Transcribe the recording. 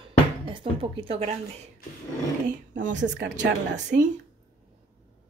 Está un poquito grande. Okay, vamos a escarcharla así.